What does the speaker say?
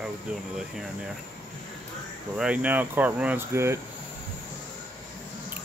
I was doing a little here and there. But right now, cart runs good.